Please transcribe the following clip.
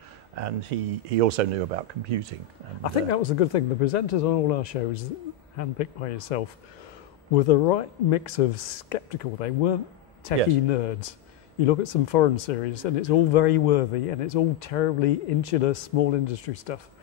And he also knew about computing. And I think that was a good thing. The presenters on all our shows, handpicked by yourself, were the right mix of sceptical. They weren't techie nerds. You look at some foreign series and it's all very worthy and it's all terribly insular, small industry stuff.